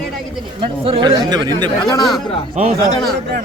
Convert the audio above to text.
ಹಿಂದೆ ಬನ್ನಿ, ಹಿಂದೆ ಬನ್ನಿ.